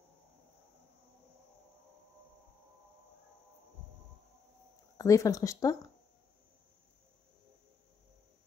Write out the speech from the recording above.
أضيف القشطة.